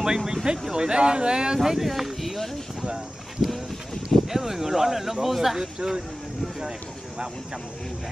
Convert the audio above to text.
Mình thích ở đấy, người thích chỉ có đấy. Thế mình nói là nó vô giá. 300-400 một.